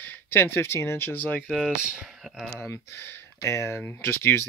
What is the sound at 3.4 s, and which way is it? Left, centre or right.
Speech, left.